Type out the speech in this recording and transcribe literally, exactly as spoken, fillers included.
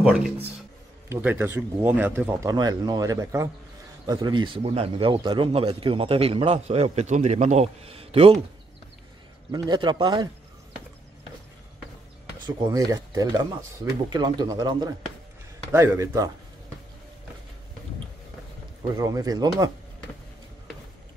Folkens. Nå tenkte jeg skulle gå ned til fatter'n og Ellen og Rebekka. Bare for å vise hvor nærme vi er hotellrom. Nå vet ikke de at jeg filmer, da, så jeg håper ikke de driver med noe tull. Men ned trappa her, så kommer vi rett til dem, altså. Vi bor ikke langt unna hverandre. Det gjør vi ikke, da. Får vi se om vi finner noen, da.